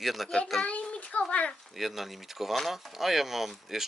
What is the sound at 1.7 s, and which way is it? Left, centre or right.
Speech, centre.